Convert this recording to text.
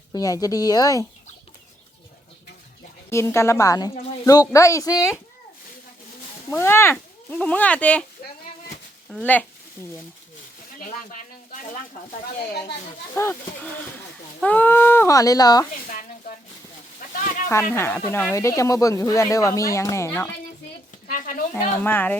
ผู้ใหญ่ใจะดีเอ้ย กินกันละบาทนี่ลูกเด้ออีซี เมื่อมึงบ่เมื่อติ แหละเหียน กำลังเขาตาแจ อ้าวหอเลยเหรอ1,500พี่น้องเอ้ยเดี๋ยวจะมาเบิ่งอยู่เฮือนเด้อว่ามีหยังแหน่เนาะ ให้มาม่าเด้อ